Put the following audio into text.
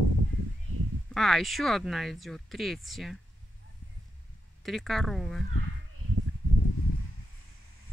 А, еще одна идет, третья. Три коровы.